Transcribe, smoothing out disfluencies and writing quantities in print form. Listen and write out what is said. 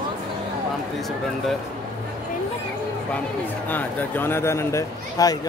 Palm trees ഇവിടെ ഉണ്ട്. Palm trees. ആ, ജോനാഥാൻ ഉണ്ട്. ഹായ്.